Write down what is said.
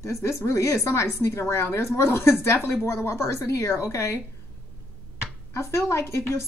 This really is somebody sneaking around. There's more than, it's definitely more than one person here, okay? I feel like if you're